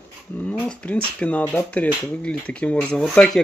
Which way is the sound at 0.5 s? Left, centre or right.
Centre.